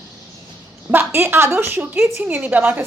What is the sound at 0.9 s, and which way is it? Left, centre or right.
A woman's voice, right.